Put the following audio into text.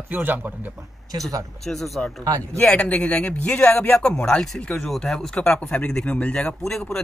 Pure जाम cotton के ऊपर 660 रुपए। 660 रुपए। हाँ जी, ये आइटम देखे जाएंगे। ये जो आएगा भैया आपका मोडाल सिल्क जो होता है उसके ऊपर आपको फैब्रिक देखने को मिल जाएगा। पूरे का पूरा।